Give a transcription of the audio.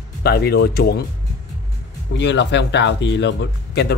Tại vì độ chuẩn cũng như là phong trào thì Kentaro.